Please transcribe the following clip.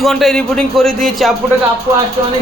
ঘন্টায় রিপোর্টিং করে দিয়েছি আপুটাকে। আপু আসতে অনেক।